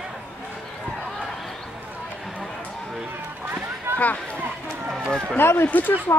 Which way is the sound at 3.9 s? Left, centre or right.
Right.